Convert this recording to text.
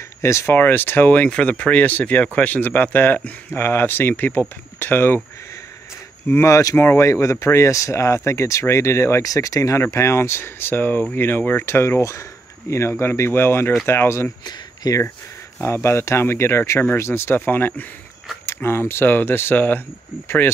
As far as towing for the Prius, if you have questions about that, I've seen people tow much more weight with a Prius. I think it's rated at like 1,600 pounds. So, you know, we're total, you know, going to be well under 1,000 here by the time we get our trimmers and stuff on it. So this Prius